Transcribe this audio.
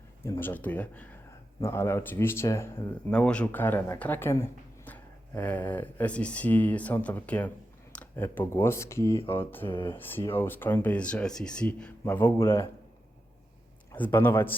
Nie no, żartuję. No ale oczywiście nałożył karę na Kraken. SEC, są takie pogłoski od CEO z Coinbase, że SEC ma w ogóle zbanować.